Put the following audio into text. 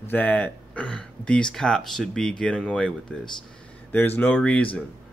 that these cops should be getting away with this. There's no reason.